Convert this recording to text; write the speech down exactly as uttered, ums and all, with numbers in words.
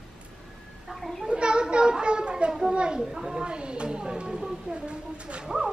おったおったおったおった、かわいい。かわいい。